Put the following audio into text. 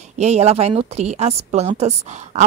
E aí ela vai nutrir as plantas.